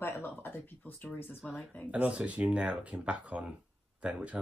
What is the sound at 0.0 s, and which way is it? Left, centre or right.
Speech, left.